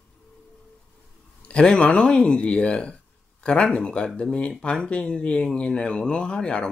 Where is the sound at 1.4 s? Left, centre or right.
Centre.